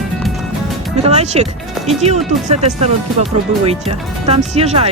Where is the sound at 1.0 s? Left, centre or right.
Right.